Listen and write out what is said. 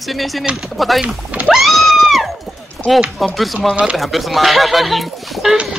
Sini, sini, tempat aing. Oh, hampir semangat anjing.